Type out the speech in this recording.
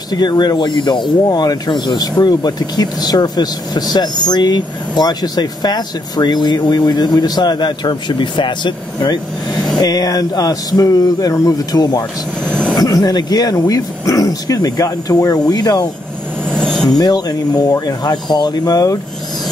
To get rid of what you don't want in terms of a sprue, but to keep the surface facet free, or I should say facet free, we decided that term should be facet, right? And smooth and remove the tool marks. And again, we've excuse me, gotten to where we don't mill anymore in high quality mode.